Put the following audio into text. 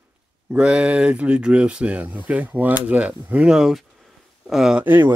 Gradually drifts in. Okay, why is that? Who knows? Anyway.